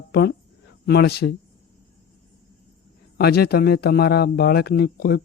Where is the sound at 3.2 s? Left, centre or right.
Left.